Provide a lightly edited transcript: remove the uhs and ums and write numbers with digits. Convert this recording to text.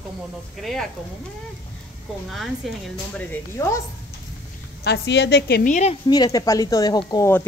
Como nos crea, como con ansias en el nombre de Dios. Así es de que mire, mire este palito de jocote.